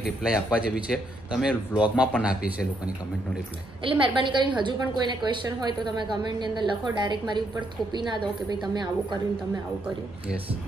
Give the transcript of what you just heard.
Reply આપવા જેવી છે, તમે વ્લોગમાં પણ આપીએ છીએ લોકોની કમેન્ટનો રિપ્લાય. એટલે મહેરબાની કરીને હજુ પણ કોઈને ક્વેશ્ચન હોય તો તમે કમેન્ટની અંદર લખો, ડાયરેક્ટ મારી ઉપર થોપી ના દો કે ભાઈ તમે આવું કર્યું ને તમે આવું કર્યું. યસ.